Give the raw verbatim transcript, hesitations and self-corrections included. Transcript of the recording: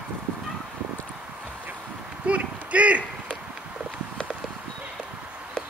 Good. Kiir.